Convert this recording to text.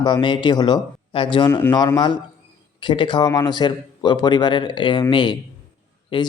বা মেয়েটি হলো একজন নর্মাল খেটে খাওয়া মানুষের পরিবারের মেয়ে। এই।